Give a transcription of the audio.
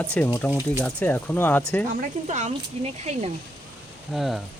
আছে মোটামুটি গাছে এখনো আছে। আমরা কিন্তু আম কিনে খাই না। হ্যাঁ।